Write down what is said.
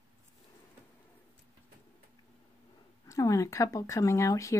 I want a couple coming out here.